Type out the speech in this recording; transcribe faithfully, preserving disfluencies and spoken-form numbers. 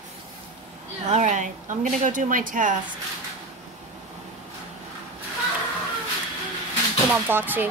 All right, I'm gonna go do my task. Come on, Foxy.